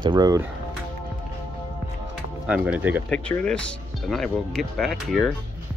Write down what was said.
The road. I'm going to take a picture of this and I will get back here.